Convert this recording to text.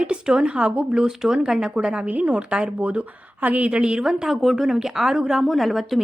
Stone ಹಾಗೂ blue ಸ್ಟೋನ್ಗಳನ್ನ ಕೂಡ ನಾವಿಲ್ಲಿ ನೋಡ್ತಾ ಇರ್ಬೋದು. ಹಾಗೆ ಇದರಲ್ಲಿ ಇರುವಂತಹ ಗೋಲ್ಡು ನಮಗೆ 6 ಗ್ರಾಮು 40.